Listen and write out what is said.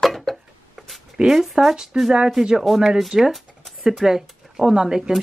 Bir saç düzeltici onarıcı sprey. Ondan da eklemiş.